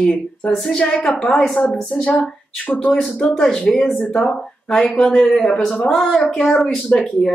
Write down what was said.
Sabe? Você já é capaz, sabe? Você já escutou isso tantas vezes e tal. Aí quando a pessoa fala, ah, eu quero isso daqui.